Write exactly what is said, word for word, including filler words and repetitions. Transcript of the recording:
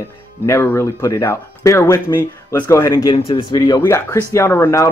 Never really put it out. Bear with me. Let's go ahead and get into this video. We got Cristiano Ronaldo.